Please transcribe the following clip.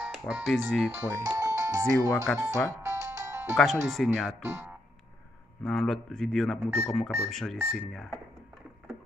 W ap peze pwen 0 a 4 fwa. Ou ka chanje senya a tou. Nan lòt videyo n ap montre w kòman ou kapab chanje senya.